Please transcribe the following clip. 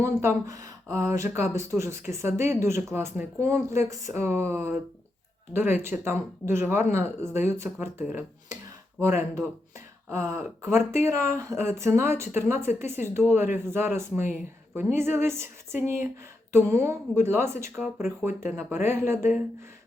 Ремонтом. ЖК Бестужевські сади, дуже класний комплекс. До речі, там дуже гарно здаються квартири в оренду. Квартира, ціна 14 тисяч доларів. Зараз ми понизились в ціні, тому, будь ласочка, приходьте на перегляди.